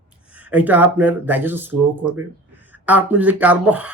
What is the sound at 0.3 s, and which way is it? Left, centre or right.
Speech, centre.